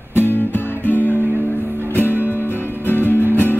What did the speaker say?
(no speech)